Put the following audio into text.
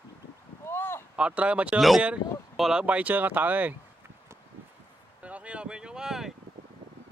អត់ត្រូវមួយជើងទៀតឥឡូវ3ជើងអត់ត្រូវទេអ្នកនរគ្នាដល់ពេលខ្ញុំហើយ។